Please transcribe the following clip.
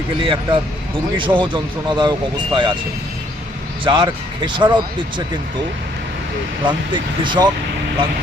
একটা দুর্বিষহ যন্ত্রণাদায়ক অবস্থায় আছে, যার খেসারত দিচ্ছে কিন্তু প্রান্তিক কৃষক, প্রান্তিক।